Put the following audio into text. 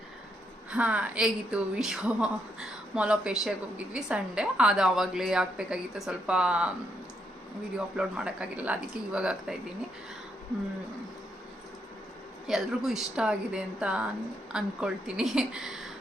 ಹಾಂ, ಹೇಗಿತ್ತು video? Mall of ಏಷ್ಯಾಗೆ ಹೋಗಿದ್ವಿ ಸಂಡೇ. ಅದು ಆವಾಗಲೇ ಹಾಕ್ಬೇಕಾಗಿತ್ತು, ಸ್ವಲ್ಪ ವಿಡಿಯೋ ಅಪ್ಲೋಡ್ ಮಾಡೋಕ್ಕಾಗಿಲ್ಲ, ಅದಕ್ಕೆ ಇವಾಗ ಹಾಕ್ತಾಯಿದ್ದೀನಿ. ಎಲ್ರಿಗೂ ಇಷ್ಟ ಆಗಿದೆ ಅಂತ ಅಂದ್ಕೊಳ್ತೀನಿ.